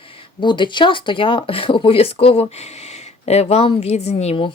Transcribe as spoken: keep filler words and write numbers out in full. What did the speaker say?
Буде час, то я обов'язково вам відзніму.